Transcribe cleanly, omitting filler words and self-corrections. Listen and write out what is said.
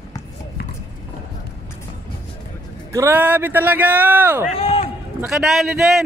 Grabe talaga oh. Nakadali din.